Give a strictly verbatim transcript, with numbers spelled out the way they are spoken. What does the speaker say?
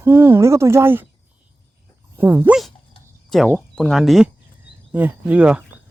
อืมนี่ก็ตัวใหญ่ หูย แจ๋วผลงานดี นี่เหยื่อ